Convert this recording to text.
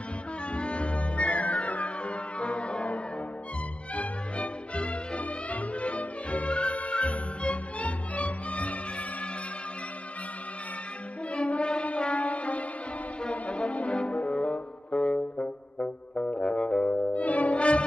(no speech)